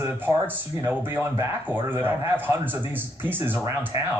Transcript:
The parts, will be on back order. They don't have hundreds of these pieces around town.